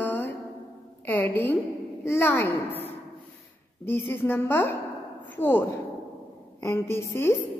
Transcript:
Adding lines. This is number 4 and this is